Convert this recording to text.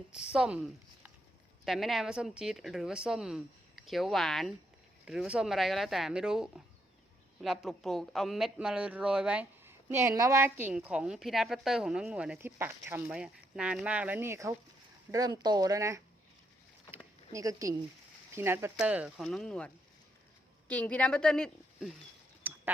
ส้ม แต่ไม่แน่ว่าส้มจี๊ดหรือว่าส้มเขียวหวาน หรือว่าส้มอะไรก็แล้วแต่ไม่รู้ เวลาปลูกเอาเม็ดมาโรยๆไว้ เนี่ยเห็นไหมว่ากิ่งของ peanut butter ของน้องหนวดเนี่ยที่ปักชำไว้อะนานมากแล้วนี่เขาเริ่มโตแล้วนะ นี่ก็กิ่ง peanut butter ของน้องหนวด กิ่ง peanut butter นี่